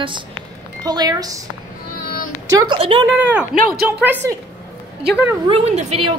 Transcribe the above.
This Polaris. No, don't press it. You're gonna ruin the video.